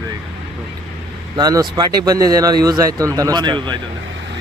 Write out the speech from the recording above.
ಈಗ. ನಾನು ಸ್ಪಾಟಿಗೆ ಬಂದಿದ್ದು ಏನಾದ್ರು ಯೂಸ್ ಆಯಿತು ಅಂತ ಅನ್ನಿಸ್ತಾ? ತುಂಬಾನೇ ಯೂಸ್ ಆಯ್ತದೆ.